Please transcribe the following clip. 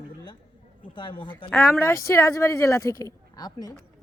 কোথায় মহাকালী? আর আমরা আসছি রাজবাড়ী জেলা থেকে। আপনি?